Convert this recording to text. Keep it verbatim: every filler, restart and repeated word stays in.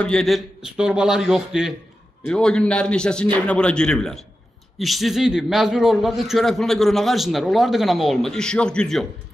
Gedir, stolbalar yoxdur. E, o günlərin neçəsinin evinə bura giriblər. İşsiz idi, məcbur olurlar da çörək puluna görə nə qarsınlar. Onlar da qınama olmaz. İş yox, güc yox.